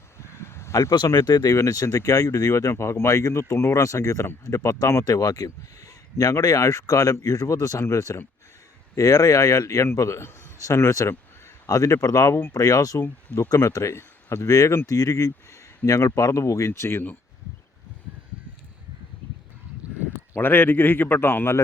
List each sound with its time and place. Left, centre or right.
0.2 s a sound: left
0.8 s speech: left
5.0 s a man's voice: left
13.5 s speech: left
14.4 s a man's voice: left
15.9 s a man's voice: left
20.3 s a man's voice: left